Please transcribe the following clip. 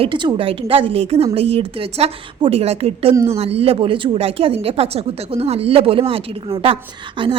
ചൂടായിട്ടുണ്ട്. അതിലേക്ക് നമ്മൾ ഈ എടുത്ത് വെച്ച പൊടികളൊക്കെ ഇട്ടൊന്ന് നല്ലപോലെ ചൂടാക്കി അതിന്റെ പച്ചക്കുത്തൊക്കെ ഒന്ന് നല്ലപോലെ മാറ്റിയെടുക്കണം കേട്ടോ. അതിന്.